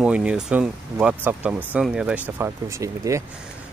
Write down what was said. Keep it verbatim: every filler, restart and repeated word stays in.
Oynuyorsun, WhatsApp'ta mısın ya da işte farklı bir şey mi diye.